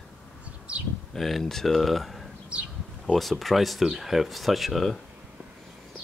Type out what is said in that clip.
And I was surprised to have such a